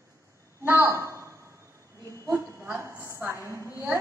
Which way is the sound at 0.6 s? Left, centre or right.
Right.